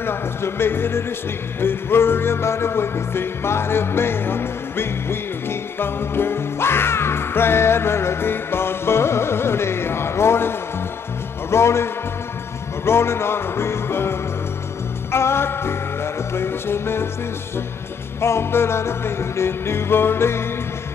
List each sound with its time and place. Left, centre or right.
0.0 s speech: left
1.6 s music: left
11.5 s music: left
18.2 s music: left